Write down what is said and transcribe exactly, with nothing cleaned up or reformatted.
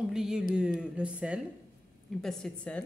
Oublier le, le sel, une pincée de sel.